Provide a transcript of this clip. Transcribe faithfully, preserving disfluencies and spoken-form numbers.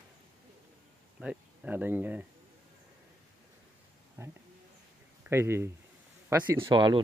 Đấy, gia đình đấy. Cây thì quá xịn sò luôn.